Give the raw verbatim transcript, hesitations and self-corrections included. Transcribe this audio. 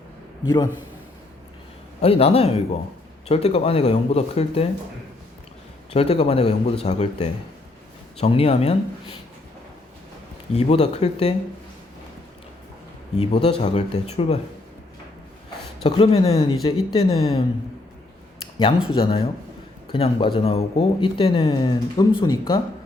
이런. 아니, 나눠요, 이거. 절대값 안에가 영보다 클 때, 절대값 안에가 영보다 작을 때. 정리하면 이보다 클 때, 이보다 작을 때 출발. 자, 그러면은 이제 이때는 양수잖아요. 그냥 빠져나오고 이때는 음수니까.